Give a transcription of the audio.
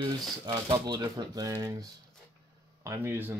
Use a couple of different things. I'm using